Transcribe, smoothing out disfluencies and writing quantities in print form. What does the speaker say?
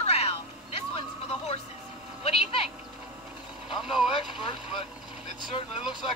Corral. This one's for the horses. What do you think? I'm no expert, but it certainly looks like